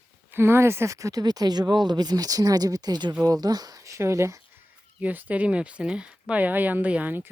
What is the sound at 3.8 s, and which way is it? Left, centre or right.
Speech, right.